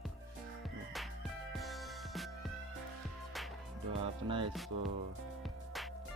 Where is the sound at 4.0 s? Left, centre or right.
Centre.